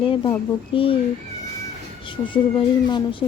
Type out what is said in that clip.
ভাববো কি শ্বশুরবাড়ির মানুষের।